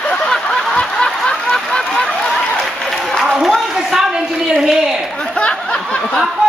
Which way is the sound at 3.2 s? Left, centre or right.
Centre.